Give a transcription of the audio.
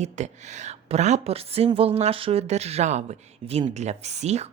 Прапор – символ нашої держави, він для всіх.